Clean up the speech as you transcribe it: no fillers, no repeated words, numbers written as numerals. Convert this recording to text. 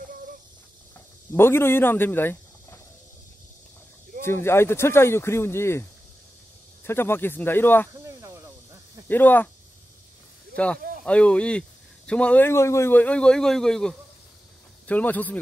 먹이로 유인하면 됩니다. 지금 아직도 철장이 좀 그리운지 철장 밖에 있습니다. 이리 와. 이리 와. 자, 아유, 이 정말 어이구 어이구 어이구 어이구 어이구 어이구 어이구. 저 얼마나 좋습니까?